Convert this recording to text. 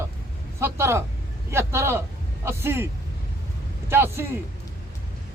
70, 75, 80, 85।